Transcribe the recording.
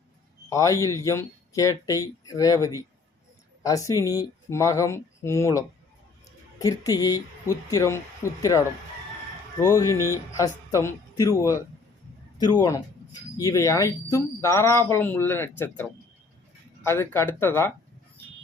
ஆயில்யம், கேட்டை, ரேவதி, அஸ்வினி, மகம், மூலம், கிருத்திகை, உத்திரம், உத்திராடம், ரோகிணி, அஸ்தம், திருவோணம். இவை அனைத்தும் தாராபலம் உள்ள நட்சத்திரம். அதுக்கு அடுத்ததா.